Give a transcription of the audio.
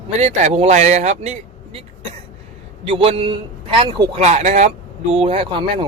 ไม่ได้แตะพวงมาลัยเลยครับ นี่ อยู่บนแท่นขรุขระนะครับ ดูนะฮะความแม่นของ